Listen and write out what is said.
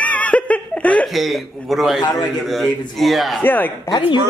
Like, hey, what do I do? How do I get in David's vlog? Yeah. Yeah, like, how do you